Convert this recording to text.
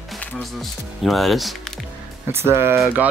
What is this? You know what that is? It's the